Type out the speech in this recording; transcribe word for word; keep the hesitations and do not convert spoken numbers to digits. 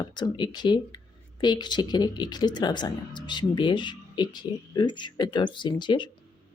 Yaptım. iki ve iki çekerek ikili trabzan yaptım. Şimdi bir, iki, üç ve dört zincir.